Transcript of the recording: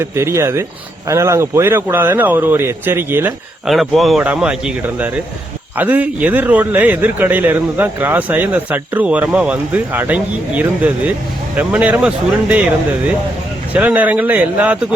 தெரியாது. அதனால அங்கே போயிடக்கூடாதுன்னு அவர் ஒரு எச்சரிக்கையில் அங்கே போக விடாமல் ஆக்கிக்கிட்டு இருந்தார். அது எதிர் ரோட்ல எதிர்கடையில இருந்து தான் கிராஸ் ஆகி அந்த சற்று ஓரமாக வந்து அடங்கி இருந்தது. ரொம்ப நேரமாக சுருண்டே இருந்தது. சில நேரங்களில் எல்லாத்துக்கும்.